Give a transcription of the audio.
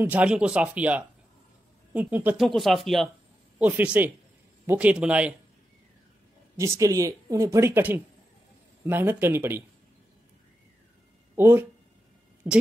झाड़ियों को साफ किया, उन पत्थरों को साफ किया और फिर से वो खेत बनाए, जिसके लिए उन्हें बड़ी कठिन मेहनत करनी पड़ी। और।